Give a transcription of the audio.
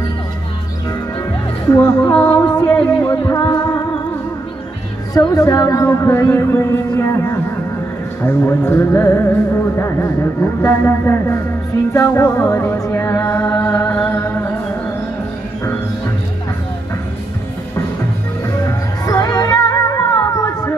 我好羡慕他，受伤后可以回家，而我只能孤单的、孤单的寻找我的家。虽然我不曾。